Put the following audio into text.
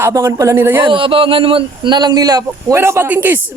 Abangan pala nila yan. Oo, abangan mo na lang nila. Pero pag in case,